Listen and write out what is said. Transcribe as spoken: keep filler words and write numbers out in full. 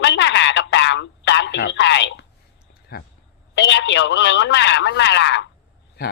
มันมาหากับสามสามตีไข่ ครับ แต่ว่าเที่ยวบางหนึ่งมันมา มันมาล่าง